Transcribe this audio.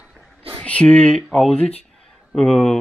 Și auziți,